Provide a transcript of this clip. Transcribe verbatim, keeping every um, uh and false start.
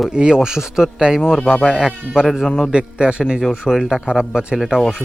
এই অসুস্থ টাইমে ওর বাবা একবারের জন্য দেখতে আসেনি যে ওর শরীরটা খারাপ বা ছেলেটা অসুস্থ।